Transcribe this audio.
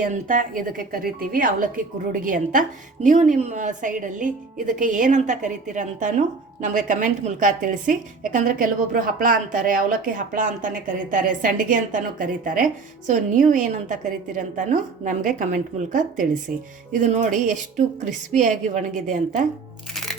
ಅಂತ ಇದಕ್ಕೆ ಕರಿತೀವಿ, ಅವಲಕ್ಕಿ ಕುರುಡ್ಗಿ ಅಂತ. ನೀವು ನಿಮ್ಮ ಸೈಡಲ್ಲಿ ಇದಕ್ಕೆ ಏನಂತ ಕರಿತೀರಂತಾನು ನಮಗೆ ಕಮೆಂಟ್ ಮೂಲಕ ತಿಳಿಸಿ. ಯಾಕಂದರೆ ಕೆಲವೊಬ್ಬರು ಹಪ್ಪಳ ಅಂತಾರೆ, ಅವಲಕ್ಕಿ ಹಪ್ಪಳ ಅಂತಲೇ ಕರೀತಾರೆ, ಸಂಡಿಗೆ ಅಂತಲೂ ಕರೀತಾರೆ. ಸೊ ನೀವು ಏನಂತ ಕರಿತೀರಂತನೂ ನಮಗೆ ಕಮೆಂಟ್ ಮೂಲಕ ತಿಳಿಸಿ. ಇದು ನೋಡಿ ಎಷ್ಟು ಕ್ರಿಸ್ಪಿಯಾಗಿ ಒಣಗಿದೆ ಅಂತ.